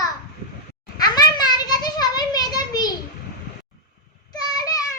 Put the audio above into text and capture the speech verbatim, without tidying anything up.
আমার মার কাছে সবাই মেধাবী। তাহলে।